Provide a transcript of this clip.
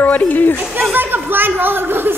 What do you do? It feels like a blind roller coaster.